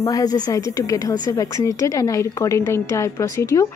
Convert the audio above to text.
Mama has decided to get herself vaccinated and I recorded the entire procedure.